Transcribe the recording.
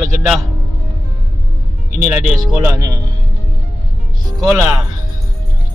Kedah. Inilah dia sekolahnya. Sekolah.